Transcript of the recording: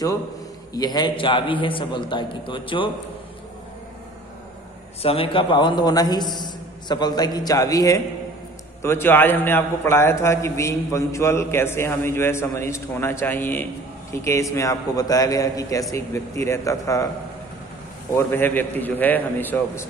तो यह चाबी है सफलता की। तो बच्चों, समय का पाबंद होना ही सफलता की चाबी है। तो बच्चों, आज हमने आपको पढ़ाया था कि बीइंग पंक्चुअल, कैसे हमें जो है समयनिष्ठ होना चाहिए, ठीक है। इसमें आपको बताया गया कि कैसे एक व्यक्ति रहता था और वह व्यक्ति जो है हमेशा ऑफिस।